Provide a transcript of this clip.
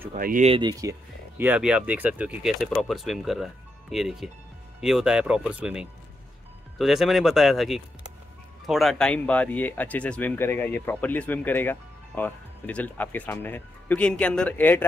चुका है। ये देखिए, ये अभी आप देख सकते हो कि कैसे प्रॉपर स्विम कर रहा है। ये देखिए, ये होता है प्रॉपर स्विमिंग। तो जैसे मैंने बताया था कि थोड़ा टाइम बाद ये अच्छे से स्विम करेगा, ये प्रॉपरली स्विम करेगा और रिजल्ट आपके सामने है, क्योंकि इनके अंदर एयर।